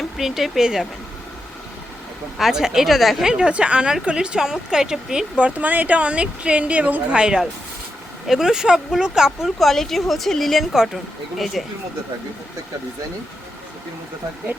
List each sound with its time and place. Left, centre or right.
0.0 s speech: centre
2.4 s speech: centre
3.2 s speech: centre
5.5 s speech: right; by 9.5 s centre
9.6 s speech: centre